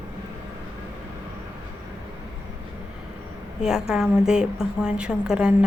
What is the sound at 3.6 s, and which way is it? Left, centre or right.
A woman's voice, centre.